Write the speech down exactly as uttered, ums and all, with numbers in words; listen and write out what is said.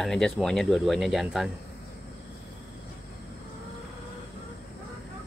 Aja semuanya dua-duanya jantan.